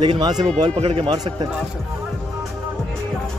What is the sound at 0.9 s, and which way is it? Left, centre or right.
Speech, right.